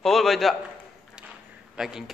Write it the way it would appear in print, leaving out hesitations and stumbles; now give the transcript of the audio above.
Hol vagy, de... Megint.